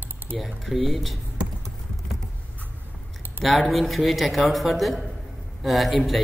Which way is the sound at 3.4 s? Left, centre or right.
Right.